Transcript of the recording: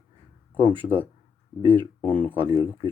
Komşuda bir onluk alıyorduk. Bir